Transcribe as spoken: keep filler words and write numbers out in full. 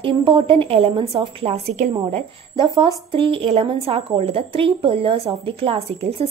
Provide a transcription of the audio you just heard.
Important elements of classical model. The first three elements are called the three pillars of the classical system.